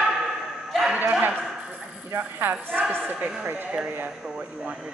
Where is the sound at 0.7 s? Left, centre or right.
Centre.